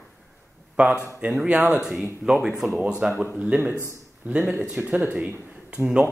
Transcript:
But in reality lobbied for laws that would limit its utility to not